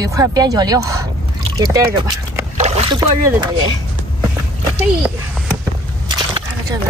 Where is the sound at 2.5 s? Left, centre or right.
Centre.